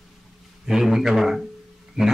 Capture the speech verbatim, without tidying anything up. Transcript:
หรือเหมือนกับว่า